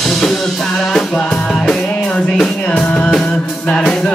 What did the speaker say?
그 사람과 헤어지면 나를.